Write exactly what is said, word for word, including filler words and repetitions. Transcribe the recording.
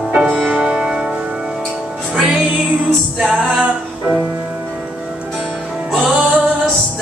Train stop, bus.